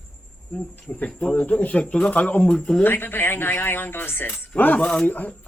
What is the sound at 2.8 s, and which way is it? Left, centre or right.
Speech, left.